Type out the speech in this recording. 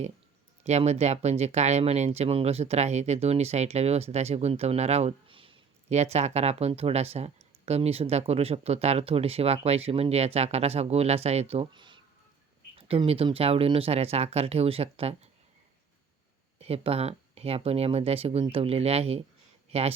यामध्ये आपण जे काळ्या मण्यांचे मंगळसूत्र आहे ते दोन्ही साईडला व्यवस्थित असे गुंतवणार आहोत. याचा आकार आपण थोडासा कमीसुद्धा करू शकतो. तार थोडीशी वाकवायची म्हणजे याचा आकार असा गोल असा येतो. तुम्ही तुमच्या आवडीनुसार याचा आकार ठेवू शकता. हे पहा, हे आपण यामध्ये असे गुंतवलेले आहे. हे.